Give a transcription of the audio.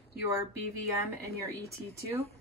Your BVM and your ET tube.